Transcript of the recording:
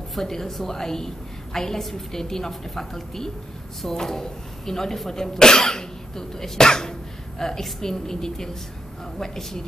Further, so I liaised with the dean of the faculty. So in order for them to help me to actually explain in details what actually.